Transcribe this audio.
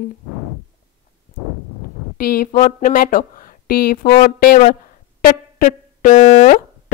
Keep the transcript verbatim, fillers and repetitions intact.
T for tomato, T for table, T T T.